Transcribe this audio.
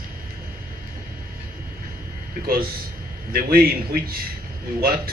Because the way in which we worked.